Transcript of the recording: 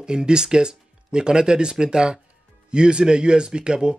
In this case, we connected this printer using a USB cable.